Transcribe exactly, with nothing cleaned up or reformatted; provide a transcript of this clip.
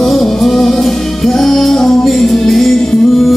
Kau milikku.